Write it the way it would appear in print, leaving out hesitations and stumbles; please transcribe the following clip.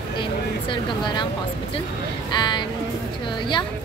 In Sir Gangaram Hospital, and yeah.